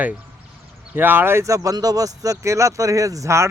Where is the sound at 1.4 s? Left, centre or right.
Right.